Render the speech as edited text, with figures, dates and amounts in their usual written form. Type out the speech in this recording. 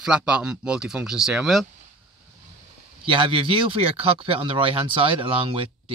Flat bottom multifunction steering wheel. You have your view for your cockpit on the right hand side, along with